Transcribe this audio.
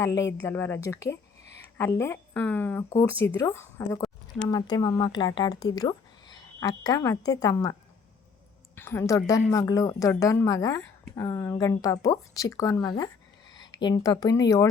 ಅಲ್ಲೇ ಇದ್ಲಲ್ವ ರಜಕ್ಕೆ, ಅಲ್ಲೇ ಕೂರಿಸಿದ್ರು. ಅದಕ್ಕೆ ನಮ್ಮ ಅತ್ತೆ ಮೊಮ್ಮಕ್ಳು ಆಟ ಆಡ್ತಿದ್ರು. ಅಕ್ಕ ಮತ್ತು ತಮ್ಮ, ದೊಡ್ಡವನ ಮಗಳು, ದೊಡ್ಡವನ ಮಗ ಗಂಡು ಪಾಪು, ಚಿಕ್ಕವನ ಮಗ ಹೆಣ್ಣು ಪಾಪು. ಇನ್ನು 7.